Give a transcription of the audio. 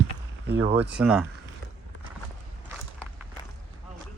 Його ціна.